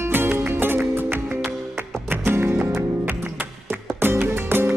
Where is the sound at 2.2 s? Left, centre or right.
Right.